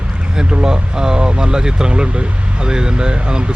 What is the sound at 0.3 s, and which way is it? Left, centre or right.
Speech, centre.